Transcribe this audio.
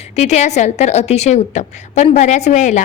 तिथे असेल तर अतिशय उत्तम. पण बऱ्याच वेळेला.